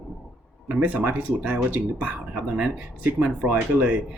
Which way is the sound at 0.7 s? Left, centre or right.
Right.